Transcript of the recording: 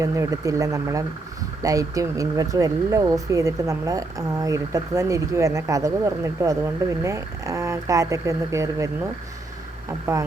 ഒന്നും എടുത്തില്ല. നമ്മൾ ലൈറ്റും ഇൻവെർട്ടറും എല്ലാം ഓഫ് ചെയ്തിട്ട് നമ്മൾ ഇരുട്ടത്ത് തന്നെ ഇരിക്കുമായിരുന്നു. കതക് തുറന്നിട്ടു, അതുകൊണ്ട് പിന്നെ കാറ്റൊക്കെ ഒന്ന് കയറി വരുന്നു. അപ്പോൾ.